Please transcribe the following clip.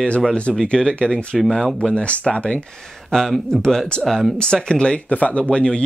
Are relatively good at getting through mail when they're stabbing. But secondly, the fact that when you're